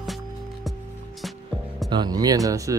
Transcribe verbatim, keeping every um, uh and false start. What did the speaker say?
那里面呢是。